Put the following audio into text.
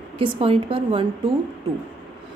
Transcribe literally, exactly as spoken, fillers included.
किस पॉइंट पर, one two to.